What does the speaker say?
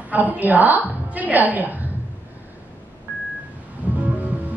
가볼게요. 준비하세요.